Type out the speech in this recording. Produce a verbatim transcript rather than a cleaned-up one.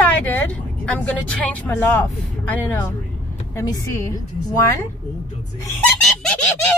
Decided I'm gonna change my laugh. I don't know. Let me see. One.